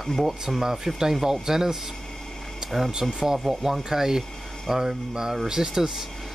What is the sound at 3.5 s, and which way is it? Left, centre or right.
Speech, centre.